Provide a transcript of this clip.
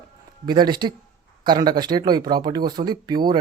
Bidar district, Karnataka స్టేట్లో ఈ property వస్తుంది. ప్యూర్.